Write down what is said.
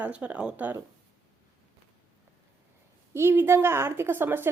Transfer అవుతారు. ఈ విధంగా ఆర్థిక సమస్యల.